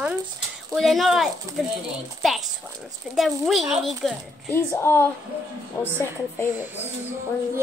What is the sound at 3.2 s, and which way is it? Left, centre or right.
A woman's voice, centre.